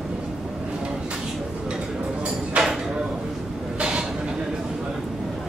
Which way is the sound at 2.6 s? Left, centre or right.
Right.